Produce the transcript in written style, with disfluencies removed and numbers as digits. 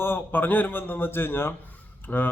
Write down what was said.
പറഞ്ഞു വരുമ്പോൾ എന്താണെന്ന് വെച്ച് കഴിഞ്ഞാൽ,